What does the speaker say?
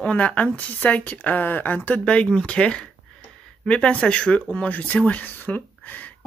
On a un petit sac, un tote bag Mickey, mes pinces à cheveux, au moins je sais où elles sont.